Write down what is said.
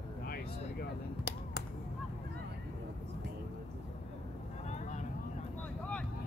Nice, way to go, Lynn.